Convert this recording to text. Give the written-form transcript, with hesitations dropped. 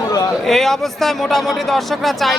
এই অবস্থায় মোটামুটি দর্শকরা চাই।